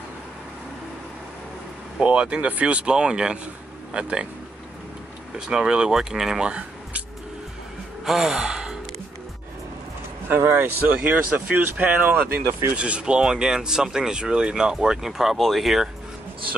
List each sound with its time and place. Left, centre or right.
2.0 s speech: centre
5.5 s speech: centre
8.0 s speech: centre
10.2 s speech: right
11.0 s speech: centre
12.7 s speech: centre